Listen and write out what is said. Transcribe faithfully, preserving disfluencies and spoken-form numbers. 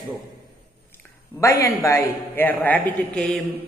By and by, a rabbit came.